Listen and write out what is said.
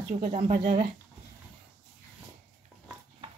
ꯃꯆꯨꯒ ꯌꯥꯝ ꯐꯖꯔꯦ꯫